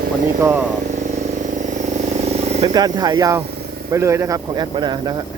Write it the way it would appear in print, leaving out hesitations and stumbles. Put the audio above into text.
วันนี้ก็ เป็นการถ่ายยาวไปเลยนะครับของแอดมานานะฮะ